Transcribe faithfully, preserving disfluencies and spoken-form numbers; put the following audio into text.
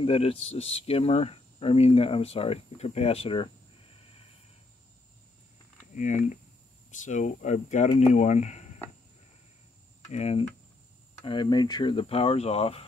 That it's a skimmer, I mean, I'm sorry, the capacitor. And so I've got a new one, and I made sure the power's off.